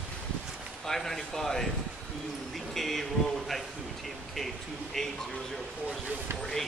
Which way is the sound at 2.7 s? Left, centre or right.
Centre.